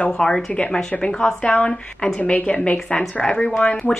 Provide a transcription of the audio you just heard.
hard to get my shipping costs down and to make it make sense for everyone, which